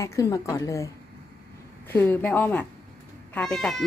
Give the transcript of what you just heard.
ขึ้นมาก่อนเลย คือแม่อ้อมอ่ะ พาไปตัด